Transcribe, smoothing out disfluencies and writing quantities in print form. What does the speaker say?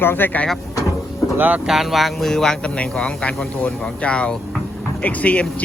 ลองไส้ไก่ครับ แล้วการวางมือวางตำแหน่งของการ control ของเจ้า XCMG.